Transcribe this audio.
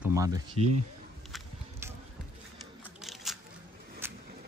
Tomada aqui.